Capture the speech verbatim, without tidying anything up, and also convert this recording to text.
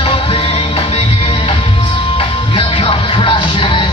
Thing begins, they'll come crashing in.